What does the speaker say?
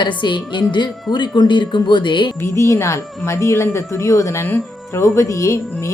அரசே என்று கூறிக்கொண்டிருக்கும் போதே விதியினால் மதியிழந்த துரியோதனன் திரௌபதியை